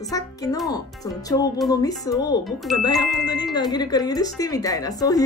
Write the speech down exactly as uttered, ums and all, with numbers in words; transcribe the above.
さっきのその帳簿のミスを僕がダイヤモンドリングあげるから許してみたいな、そうい